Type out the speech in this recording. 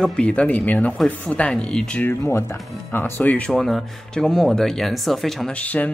这个笔的里面呢会附带你一支墨胆啊，所以说呢，这个墨的颜色非常的深。